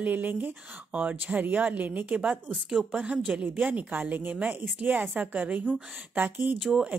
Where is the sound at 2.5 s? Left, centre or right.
Centre.